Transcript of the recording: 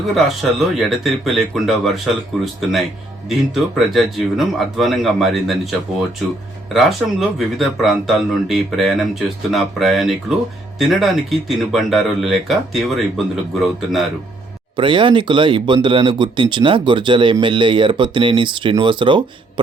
తెలుగు రాష్ట్రాల్లో ఎడతెరిపి లేకుండా వర్షాలు కురుస్తున్నాయి. దీంతో ప్రజాజీవనం అధ్వానంగా మారిందని చెప్పవచ్చు. రాష్ట్రంలో వివిధ ప్రాంతాల నుండి ప్రయాణం చేస్తున్న ప్రయాణికులు తినడానికి తినుబండారాలు లేక తీవ్ర ఇబ్బందులకు గురవుతున్నారు. ప్రయాణికుల ఇబ్బందులను గుర్తించిన గురజాల ఎమ్మెల్యే యరపతినేని శ్రీనివాసరావు.